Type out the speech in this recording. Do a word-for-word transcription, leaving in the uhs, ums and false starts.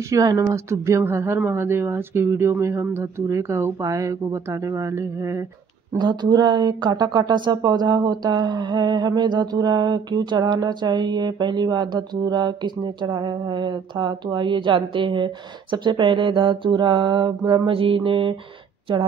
शिवाय नमस्तुभ्यम, हर हर महादेव। आज के वीडियो में हम धतूरे का उपाय को बताने वाले हैं। धतूरा एक काटा काटा सा पौधा होता है। हमें धतूरा क्यों चढ़ाना चाहिए, पहली बार धतूरा किसने चढ़ाया है था, तो आइए जानते हैं। सबसे पहले धतूरा ब्रह्म जी ने चढ़ा।